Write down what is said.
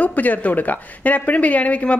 ഉപ്പ് ചേർത്ത് കൊടുക്കുക. ഞാൻ എപ്പോഴും ബിരിയാണി വെക്കുമ്പോൾ